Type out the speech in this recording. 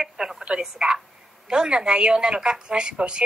とのことですが、どんな内容なのか詳しく教え